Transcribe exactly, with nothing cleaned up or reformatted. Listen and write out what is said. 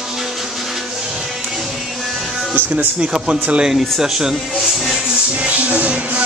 Just gonna sneak up onto Laney's session.